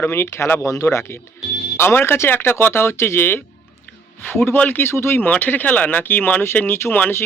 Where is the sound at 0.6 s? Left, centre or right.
Left.